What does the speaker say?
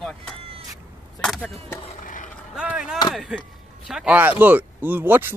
Like, so you chuck it. No, no. Chuck it. All right, look, watch.